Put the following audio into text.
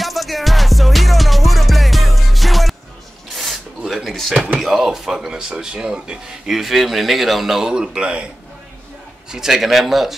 Fucking her, so he don't know who to blame. She went. Ooh, that nigga said we all fucking her, so she don't. You feel me? The nigga don't know who to blame. She taking that much?